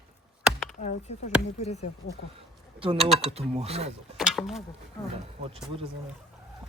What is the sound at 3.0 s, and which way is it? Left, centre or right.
Speech, centre.